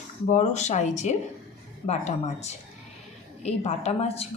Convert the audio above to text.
বড় সাইজের বাটা মাছ। এই বাটা মাছ।